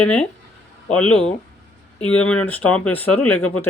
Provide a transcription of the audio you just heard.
వాళ్ళు ఈ విధమైనటువంటి స్టాంప్ వేస్తారు, లేకపోతే.